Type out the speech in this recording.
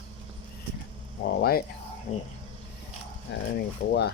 ห่อไว้ นี่ หนึ่งตัว